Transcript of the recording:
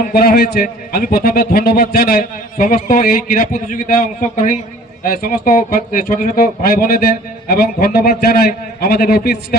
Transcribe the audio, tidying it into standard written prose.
করা হয়েছে। আমি প্রথমে ধন্যবাদ জানাই সমস্ত এই ক্রীড়া প্রতিযোগিতায় অংশগ্রহী সমস্ত ছোট ছোট ভাই বোনেদের এবং ধন্যবাদ জানাই আমাদের অফিস।